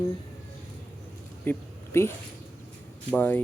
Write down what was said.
50 by.